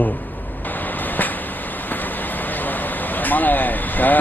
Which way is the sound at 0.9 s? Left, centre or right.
Left.